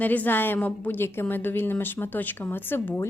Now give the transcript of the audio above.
Нарізаємо будь-якими довільними шматочками цибулю.